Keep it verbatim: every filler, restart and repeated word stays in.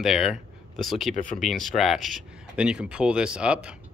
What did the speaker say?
There. This will keep it from being scratched. Then you can pull this up.